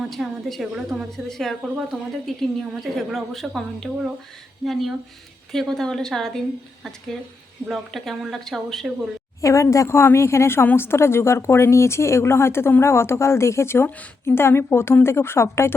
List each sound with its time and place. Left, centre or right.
0.0 s a woman's voice: centre
9.4 s speech: left